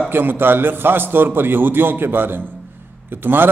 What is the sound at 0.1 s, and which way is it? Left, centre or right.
A man's voice, right.